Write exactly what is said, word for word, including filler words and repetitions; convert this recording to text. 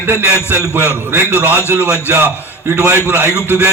అంటే నేర్చల్లిపోయారు. రెండు రాజుల మధ్య, ఇటువైపున ఐగుప్తు.